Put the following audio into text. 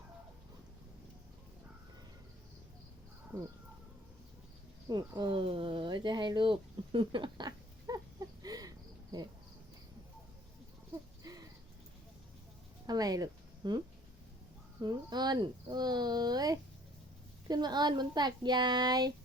เออจะให้รูป ทำไมลูกหืม หืมอ้อนโอ้ย ขึ้นมาอ้อนบนตักยาย